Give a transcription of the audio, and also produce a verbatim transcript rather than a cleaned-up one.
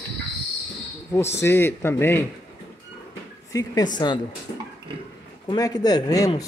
Você também fique pensando, como é que devemos